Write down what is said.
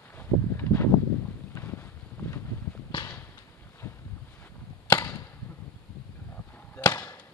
Ah putain.